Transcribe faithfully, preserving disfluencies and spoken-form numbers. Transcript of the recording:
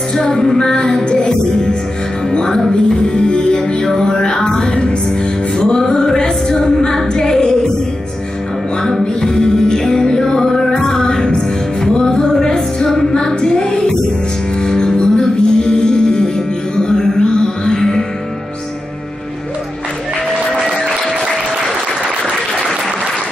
Of my days, I wanna be in your arms for the rest of my days. I wanna be in your arms for the rest of my days. I wanna be in your arms.